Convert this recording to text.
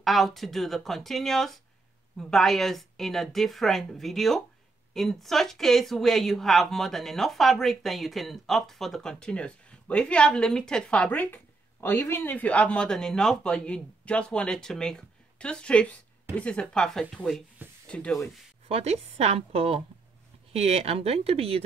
How to do the continuous bias in a different video. In such case where you have more than enough fabric, then you can opt for the continuous. But if you have limited fabric, or even if you have more than enough but you just wanted to make two strips, this is a perfect way to do it. For this sample here, I'm going to be using